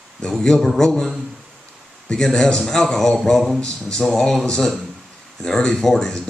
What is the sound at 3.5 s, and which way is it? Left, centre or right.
Speech, centre.